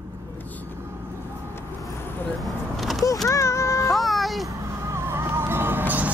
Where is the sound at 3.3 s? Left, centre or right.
Left.